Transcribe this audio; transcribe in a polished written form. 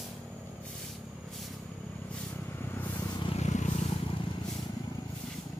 (no speech)